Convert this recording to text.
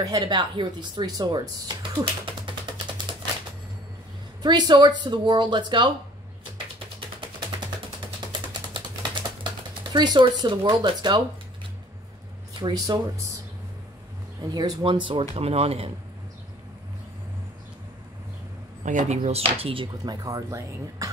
Head about here with these three swords. Whew. Three swords to the world, let's go. Three swords to the world, let's go. Three swords. And here's one sword coming on in. I gotta be real strategic with my card laying.